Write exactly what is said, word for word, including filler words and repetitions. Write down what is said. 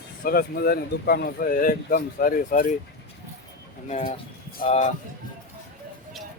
સરસ મજાની દુકાનો છે, એકદમ સારી સારી. અને આ.